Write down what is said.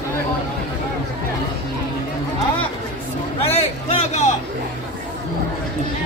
Ready? Go, go!